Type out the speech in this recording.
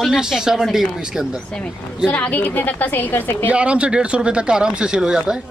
70 rupees के अंदर। Sir आगे कितने तक का सेल कर सकते हैं? ये आराम से 150 रुपए तक का आराम से सेल हो जाता है।